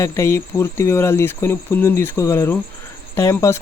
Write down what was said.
అయ్యి పూర్తి వివరాలు తీసుకొని పుంజుని తీసుకోగలరు. టైంపాస్.